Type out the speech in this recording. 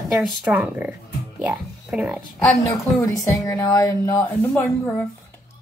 They're stronger. Yeah, pretty much. I have no clue what he's saying right now. I am not into Minecraft.